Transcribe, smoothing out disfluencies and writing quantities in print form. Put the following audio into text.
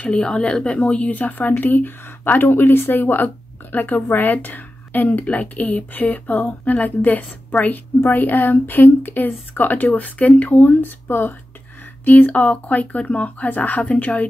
Are a little bit more user friendly, but I don't really see what a red and like a purple and like this bright pink is got to do with skin tones, but these are quite good markers. I have enjoyed.